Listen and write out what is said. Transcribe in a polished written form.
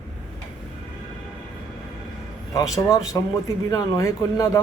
তাসবার সম্মতি বিনা নহে কন্যাদান।